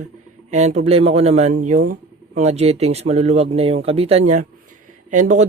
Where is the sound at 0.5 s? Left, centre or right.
Right.